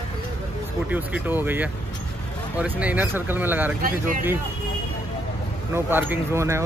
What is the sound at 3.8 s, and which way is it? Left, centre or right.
Speech, right.